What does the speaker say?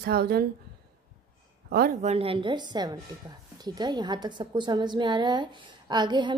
और 170 का। ठीक है, यहाँ तक सबको समझ में आ रहा है। आगे हम।